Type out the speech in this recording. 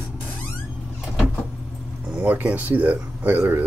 Oh, I can't see that. Oh, yeah, there it is.